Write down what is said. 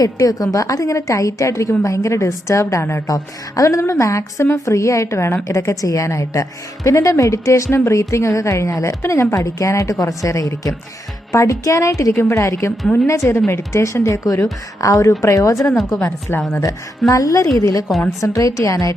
കെട്ടി വെക്കുമ്പോൾ അതിങ്ങനെ ടൈറ്റായിട്ടിരിക്കുമ്പോൾ ഭയങ്കര ഡിസ്റ്റർബ്ഡ് ആണ് കേട്ടോ. അതുകൊണ്ട് നമ്മൾ മാക്സിമം ഫ്രീ ആയിട്ട് വേണം ഇതൊക്കെ ചെയ്യാനായിട്ട്. പിന്നെ എന്റെ മെഡിറ്റേഷനും ബ്രീത്തിങ്ങും ഒക്കെ കഴിഞ്ഞാൽ പിന്നെ ഞാൻ പഠിക്കാനായിട്ട് കുറച്ച് നേരം ഇരിക്കും. പഠിക്കാനായിട്ടിരിക്കുമ്പോഴായിരിക്കും മുന്നേ ചെയ്ത മെഡിറ്റേഷന്റെയൊക്കെ ഒരു പ്രയോജനം നമുക്ക് മനസ്സിലാവുന്നത്. നല്ല രീതിയിൽ കോൺസെൻട്രേറ്റ് ചെയ്യാനായിട്ട്.